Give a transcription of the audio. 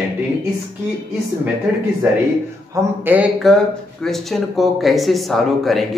इस मेथड के जरिए हम एक क्वेश्चन को कैसे सॉल्व करेंगे।